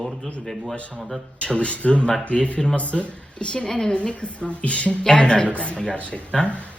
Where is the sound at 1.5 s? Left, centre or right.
Left.